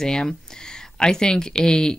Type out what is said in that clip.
Exam. I think a